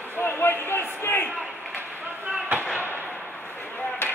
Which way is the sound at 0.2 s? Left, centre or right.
Left.